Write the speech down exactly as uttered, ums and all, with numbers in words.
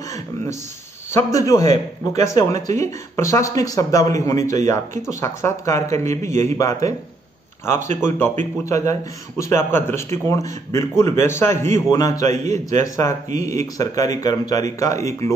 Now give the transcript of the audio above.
शब्द जो है वो कैसे होने चाहिए, प्रशासनिक शब्दावली होनी चाहिए आपकी। तो साक्षात्कार के लिए भी यही बात है, आपसे कोई टॉपिक पूछा जाए उस पर आपका दृष्टिकोण बिल्कुल वैसा ही होना चाहिए जैसा कि एक सरकारी कर्मचारी का, एक।